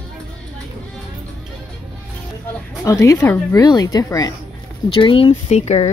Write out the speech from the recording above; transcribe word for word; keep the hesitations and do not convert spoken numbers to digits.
Oh, these are really different. Dream Seeker.